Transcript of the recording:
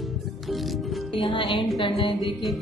यहाँ एंड करना है। देखिए।